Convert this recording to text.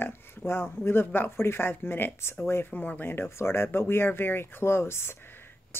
Well, we live about 45 minutes away from Orlando, Florida, but we are very close.